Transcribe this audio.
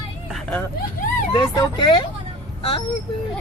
That's okay? 아이고.